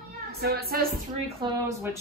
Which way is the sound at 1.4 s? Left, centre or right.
Centre.